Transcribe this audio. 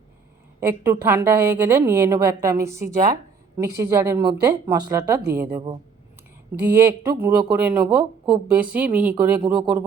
একটু ঠান্ডা হয়ে গেলে নিয়ে নেবো একটা mixie jar. Mixie জারের মধ্যে মশলাটা দিয়ে দেব। দিয়ে একটু গুঁড়ো করে নেব, খুব বেশি মিহি করে গুঁড়ো করব।